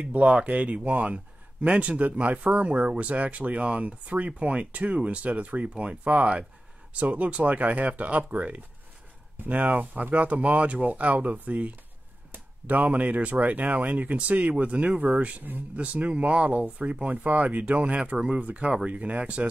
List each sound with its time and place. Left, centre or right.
0.0 s speech: right
4.3 s speech: centre
18.4 s speech: right